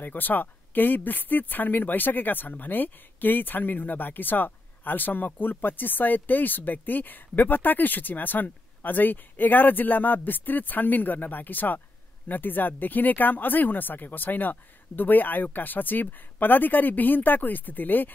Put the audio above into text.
गरेको छ। केही विस्तृत छानबिन भइसकेका छन् भने केही छानबिन हुन बाँकी छ। हालसम्म कुल 2523 व्यक्ति बेपत्ताकै सूचीमा छन्। अझै 11 जिल्लामा विस्तृत छानबिन गर्न बाँकी छ। नतिजा देखिने काम अझै हुन सकेको छैन। दुवै आयोगका सचिव पदाधिकारी विहीनताको स्थितिले।